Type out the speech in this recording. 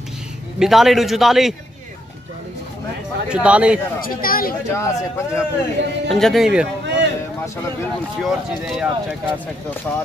42 ݙو 44۔ 44۔ 50 نہیں پیا۔ ماشاءاللہ بالکل پیور چیزیں ہیں، آپ چیک کر سکتے ہو۔